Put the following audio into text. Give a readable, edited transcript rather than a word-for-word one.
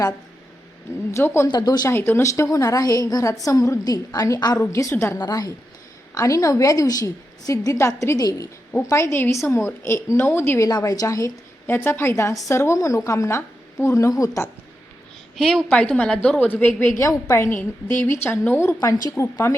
जो कोणता दोष आहे तो नष्ट होणार आहे. घरात समृद्धी आणि आरोग्य सुधारणार आहे. आणि नवव्या दिवशी सिद्धिदात्री देवी उपाय, देवीसमोर 9 दिवे लावायचे आहेत. याचा फायदा सर्व मनोकामना पूर्ण होतात. हे उपाय तुम्हाला दररोज वेगवेगळ्या उपायाने देवीच्या 9 रूपांची कृपा.